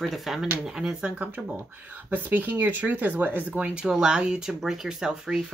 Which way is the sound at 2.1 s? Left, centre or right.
Right.